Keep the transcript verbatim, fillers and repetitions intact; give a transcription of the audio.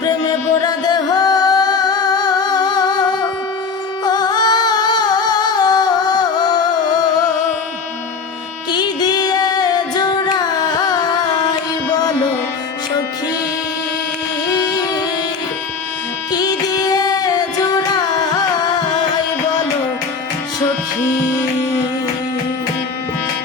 প্রেমে পোড়া দেহ কি দিয়ে জোড়াই বলো সখী, কি দিয়ে জোড়াই বলো সখী।